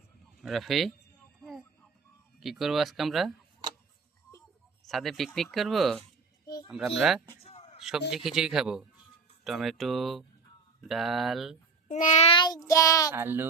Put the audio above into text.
রাফি, কি করবো আজকে আমরা? ছাদে পিকনিক করব। আমরা সবজি খিচুড়ি খাবো, টমেটো, ডাল, আলু।